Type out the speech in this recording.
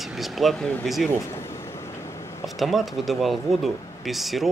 Бесплатную газировку. Автомат выдавал воду без сиропа.